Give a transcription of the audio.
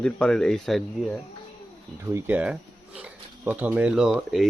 নদীর পাড়ের এই সাইড দিয়ে ঢুইকে প্রথমে এলো এই।